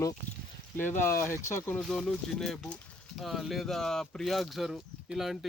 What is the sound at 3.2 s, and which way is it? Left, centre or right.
Speech, centre.